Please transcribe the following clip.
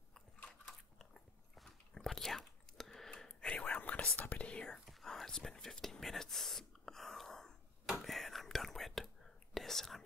But yeah. Anyway, I'm gonna stop it here. Uh, it's been 15 minutes, um, and I'm done with this, and I'm.